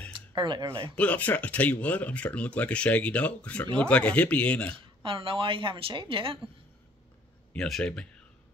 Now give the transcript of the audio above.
Early, early. Well, I'm starting. I tell you what, I'm starting to look like a shaggy dog. I'm starting to look like a hippie, ain't I? I don't know why you haven't shaved yet. You gonna shave me?